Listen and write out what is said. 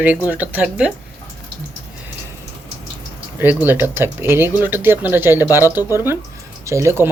Regulator থাকবে, এই regulator দিয়ে আপনারা চাইলে বাড়াতেও পারবেন, চাইলে কমা।